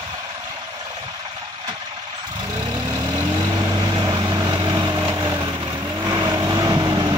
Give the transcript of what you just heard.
(no speech)